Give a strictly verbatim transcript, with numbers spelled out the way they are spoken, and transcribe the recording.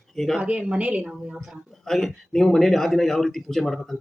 ಈಗ ಹಾಗೆ ಮನೆಯಲ್ಲಿ ನಾವು ಯಾವ ಥರ? ಹಾಗೆ ನೀವು ಮನೆಯಲ್ಲಿ ಆ ದಿನ ಯಾವ ರೀತಿ ಪೂಜೆ ಮಾಡ್ಬೇಕಂತ.